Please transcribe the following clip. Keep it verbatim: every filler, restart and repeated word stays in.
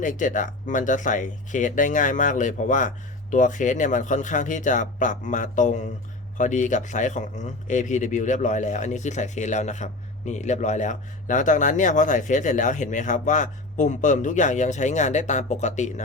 เอ็กซ์ เจ็ด อ่ะ มันจะใส่เคสได้ง่ายมากเลย เพราะว่าตัวเคสเนี่ยมันค่อนข้างที่จะปรับมาตรงพอดีกับไซส์ของ APW เรียบร้อยแล้ว อันนี้คือใส่เคสแล้วนะครับ นี่เรียบร้อยแล้ว หลังจากนั้นเนี่ยพอใส่เคสเสร็จแล้วเห็นไหมครับว่าปุ่มเปิ่มทุกอย่างยังใช้งานได้ตามปกตินะ